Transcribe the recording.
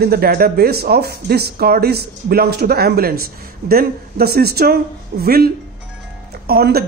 In the database of this card is belongs to the ambulance. Then the system will on the